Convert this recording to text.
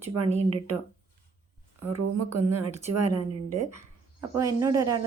കുറച്ച് പണിയുണ്ട് കേട്ടോ. റൂമൊക്കെ ഒന്ന് അടിച്ചു വാരാനുണ്ട്. അപ്പോൾ എന്നോട് ഒരാൾ